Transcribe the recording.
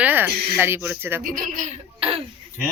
দাঁড়িয়ে পড়েছে দেখো।